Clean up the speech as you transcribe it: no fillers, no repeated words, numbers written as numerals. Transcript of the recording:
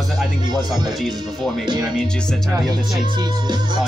I think he was talking about Jesus before, maybe, you know what I mean? Jesus said, turn the other cheek. Teachers. Oh,